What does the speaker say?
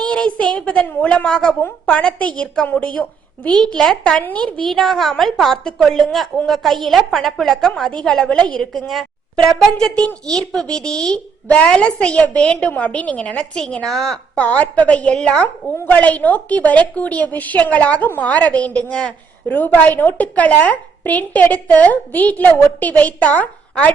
தண்ணீரை சேமிப்பதன் மூலமாகவும் பணத்தை ஈர்க்க முடியும். வீட்ல தண்ணீர் வீணாகாமல் பார்த்து கொள்ளுங்க. உங்க கையில பணப்புழக்கம் அதிக அளவுல இருக்குங்க. பிரபஞ்சத்தின் ஈர்ப்பு விதி வேலை செய்ய வேண்டும் அப்படின்னு நீங்க நினைச்சீங்கன்னா பார்ப்பவை எல்லாம் உங்களை நோக்கி வரக்கூடிய விஷயங்களாக மாற வேண்டுங்க. ரூபாய் நோட்டுகளை பிரிண்ட் எடுத்து வீட்டுல ஒட்டி வைத்தா.